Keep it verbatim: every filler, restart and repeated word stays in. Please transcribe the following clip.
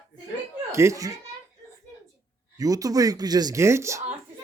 Geç. YouTube'a yükleyeceğiz. Geç.